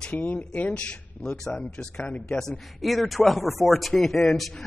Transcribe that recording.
Inch. Looks, I'm just kind of guessing, either 12 or 14 inch.